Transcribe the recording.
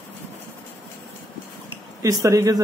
इस तरीके से।